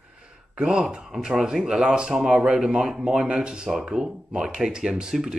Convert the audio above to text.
God, I'm trying to think. The last time I rode my motorcycle, my KTM Super